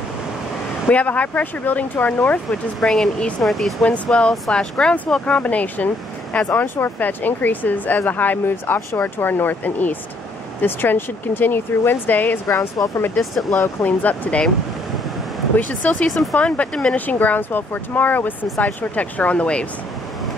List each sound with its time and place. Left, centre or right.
0.8 s speech: left
2.5 s speech: centre
3.8 s speech: centre
6.5 s speech: left
12.4 s speech: left
13.2 s speech: centre
13.8 s speech: left
16.1 s speech: centre
16.3 s speech: left